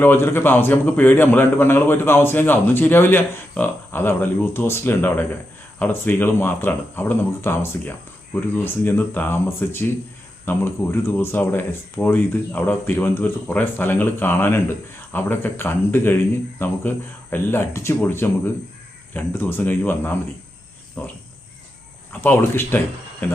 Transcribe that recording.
ലോഡ്ജിലൊക്കെ താമസിക്കാൻ നമുക്ക് പേടി, നമ്മൾ രണ്ട് പെണ്ണുങ്ങൾ പോയിട്ട് താമസിക്കാൻ അതൊന്നും ശരിയാവില്ല. അതവിടെ യൂത്ത് ഹോസ്റ്റലുണ്ട് അവിടെയൊക്കെ, അവിടെ സ്ത്രീകൾ മാത്രമാണ്, അവിടെ നമുക്ക് താമസിക്കാം. ഒരു ദിവസം ചെന്ന് താമസിച്ച് നമ്മൾക്ക് ഒരു ദിവസം അവിടെ എക്സ്പ്ലോർ ചെയ്ത് അവിടെ തിരുവനന്തപുരത്ത് കുറേ സ്ഥലങ്ങൾ കാണാനുണ്ട്. അവിടെയൊക്കെ കണ്ടു കഴിഞ്ഞ് നമുക്ക് എല്ലാം അടിച്ച് പൊളിച്ച് നമുക്ക് 2 ദിവസം കഴിഞ്ഞ് വന്നാൽ മതി എന്ന് പറഞ്ഞു. അപ്പോൾ അവൾക്ക് ഇഷ്ടമായി. എന്താ?